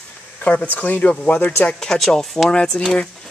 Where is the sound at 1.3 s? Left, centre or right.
Left.